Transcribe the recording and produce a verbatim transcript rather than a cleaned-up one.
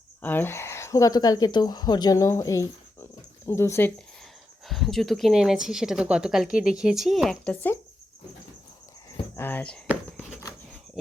আর গতকালকে তো ওর জন্য এই দু সেট জুতো কিনে এনেছি, সেটা তো গতকালকেই দেখিয়েছি, একটা সেট। আর।